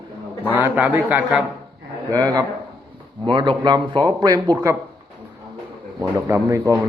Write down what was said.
มาตามพิกัดครับเจอกับ มรดกดำสอเปรมบุตรครับ มรดกดำนี่ก็